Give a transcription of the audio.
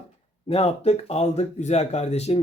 Ne yaptık? Aldık güzel kardeşim.